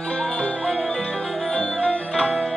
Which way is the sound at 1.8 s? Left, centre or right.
Left.